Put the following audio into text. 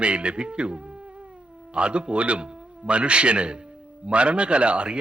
ലഭിക്കുകയുള്ളൂ. അതുപോലും മനുഷ്യന് മരണകല അറിയാ.